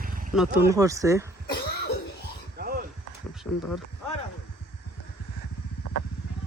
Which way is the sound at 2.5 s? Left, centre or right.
Right.